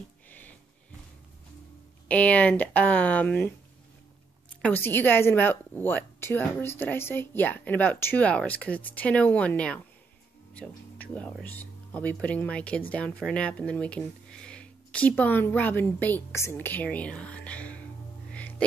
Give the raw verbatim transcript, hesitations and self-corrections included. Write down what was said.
And, um, I will see you guys in about, what, two hours did I say? Yeah, in about two hours, 'cause it's ten oh one now. So, two hours. I'll be putting my kids down for a nap, and then we can keep on robbing banks and carrying on.